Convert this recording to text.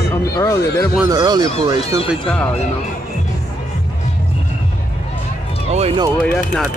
Earlier, they're one of the earlier parades, Femme Fatale, you know. Oh wait, no, wait, that's not.